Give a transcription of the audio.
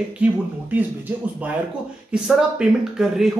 कि वो नोटिस भेजे उस बायर को कि सर आप पेमेंट कर रहे हो।